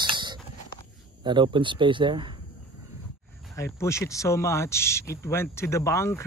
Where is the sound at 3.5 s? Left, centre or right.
Centre.